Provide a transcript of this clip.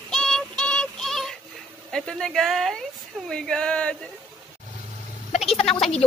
Eto na guys. Oh my God. Ba't nag-stop na ako sa video?